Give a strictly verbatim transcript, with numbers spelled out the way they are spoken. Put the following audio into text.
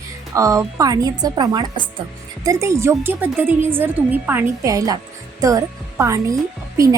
पाण्याचं प्रमाण असतं. तर ते योग्य पद्धतीने जर तुम्ही पाणी प्यायलात तर पाणी पिण्या.